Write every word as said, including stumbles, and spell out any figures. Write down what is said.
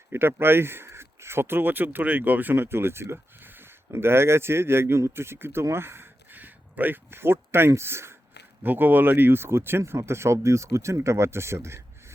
এটা প্রায় সতেরো বছর ধরে এই গবেষণা চলেছিল। দেখা গেছে যে একজন উচ্চশিক্ষিত মা প্রায় four Times vocabulary use করছেন, অর্থাৎ শব্দ ইউজ করছেন একটা বাচ্চার সাথে।